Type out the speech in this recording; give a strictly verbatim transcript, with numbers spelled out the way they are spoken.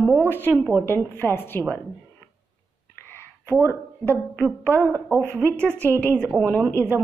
Most important festival. For the people of which state is Onam is the